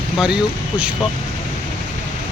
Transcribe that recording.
మరియు పుష్ప.